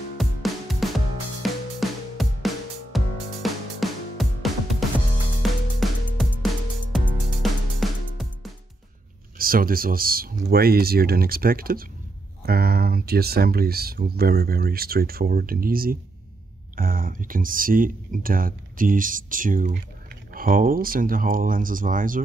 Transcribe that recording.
So this was way easier than expected, and the assembly is very, very straightforward and easy. You can see that these two holes in the HoloLens visor.